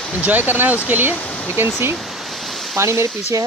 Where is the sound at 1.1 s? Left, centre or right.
Left.